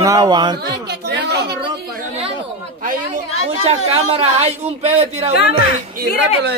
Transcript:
No aguanto. Hay muchas cámaras, hay un pedo tira uno y rápido.